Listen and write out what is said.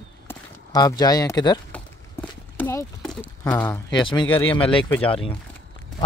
आप जाए हैं किधर? लेक। हाँ, यास्मीन कह रही है मैं लेक पे जा रही हूँ।